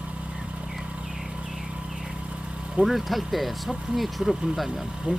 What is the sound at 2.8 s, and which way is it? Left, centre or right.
Speech, centre.